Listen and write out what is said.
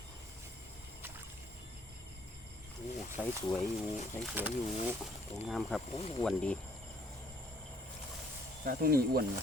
โอ้ไซส์สวยอยู่ไซส์สวยอยู่ตัวงามครับ โอ้อ้วนดี ปลาตรงนี้อ้วนว่ะ